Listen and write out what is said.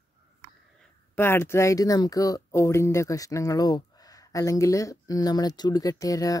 അപ്പോൾ അടുത്തതായിട്ട് നമുക്ക് ഓടിന്റെ കഷ്ണങ്ങളോ അല്ലെങ്കിൽ നമ്മുടെ ചുടുകട്ടേര.